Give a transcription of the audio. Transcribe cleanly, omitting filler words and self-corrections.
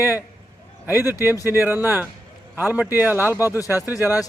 5 TMC ನೀರನ್ನು ಆಲ್ಮಟ್ಟಿಯ ಲಾಲ್ ಬಹದ್ದೂರ್ ಶಾಸ್ತ್ರಿ ಜಲಾಶಯ.